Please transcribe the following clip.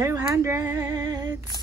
200.